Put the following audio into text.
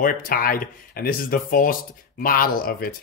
Riptide, and this is the first model of it.